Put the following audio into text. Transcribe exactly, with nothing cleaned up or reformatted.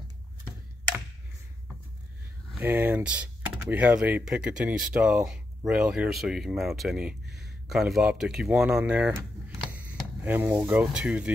And we have a Picatinny style rail here, so you can mount any kind of optic you want on there. And we'll go to the